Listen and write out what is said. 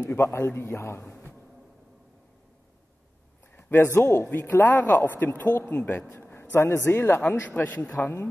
Über all die Jahre. Wer so wie Clara auf dem Totenbett seine Seele ansprechen kann,